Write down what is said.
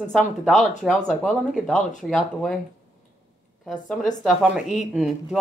Since I'm at the Dollar Tree, I was like, well, let me get Dollar Tree out the way. Because some of this stuff I'm going to eat and do